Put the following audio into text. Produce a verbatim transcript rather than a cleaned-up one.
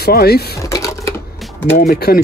Five more mechanical.